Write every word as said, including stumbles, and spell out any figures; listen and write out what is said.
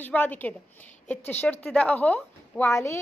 بعد كده. التيشيرت ده اهو وعليه.